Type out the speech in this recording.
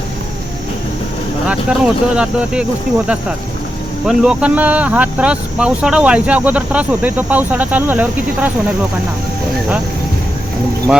राजकारण होतं जातं, ते गोष्टी होत असतात, पण लोकांना हा त्रास पावसाळा व्हायच्या अगोदर त्रास होतोय, तो पावसाळा चालू झाल्यावर किती त्रास होणार लोकांना, हा? आणि.